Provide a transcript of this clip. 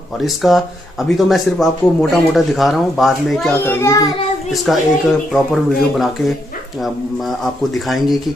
और इसका अभी तो मैं सिर्फ आपको मोटा मोटा दिखा रहा हूँ, बाद में क्या करेंगे कि इसका एक प्रॉपर वीडियो बना के आपको दिखाएंगे कि।